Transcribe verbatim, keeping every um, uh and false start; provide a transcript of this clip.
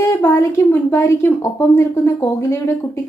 ബാലയ്ക്കും മുൻഭാര്യയ്ക്കും ഒപ്പം നിൽക്കുന്ന കോകിലയുടെ കുട്ടി.